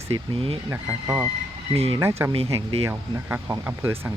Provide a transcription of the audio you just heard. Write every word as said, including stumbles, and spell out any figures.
สิทธิ์นี้นะคะก็มีน่าจะมีแห่งเดียวนะคะของอำเภอสัง